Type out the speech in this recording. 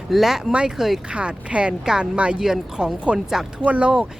และไม่เคยขาดแคลนการมาเยือนของคนจากทั่วโลก